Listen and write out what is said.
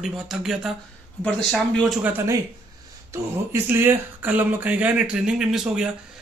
बहुत थक गया था, ऊपर से शाम भी हो चुका था नहीं, तो इसलिए कल हम लोग कहीं गए नहीं, ट्रेनिंग भी मिस हो गया।